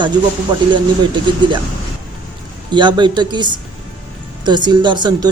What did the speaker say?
शहाजीबापू पाटील यांनी बैठकीत दिल्या. या बैठकीस तहसीलदार संतोष.